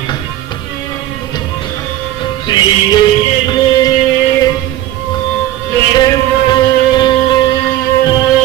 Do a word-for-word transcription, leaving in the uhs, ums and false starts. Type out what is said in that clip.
Shri.